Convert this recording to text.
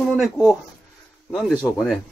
のね、こう、なんでしょうかね。